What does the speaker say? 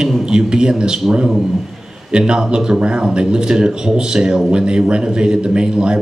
You be in this room and not look around? They lifted it wholesale when they renovated the main library.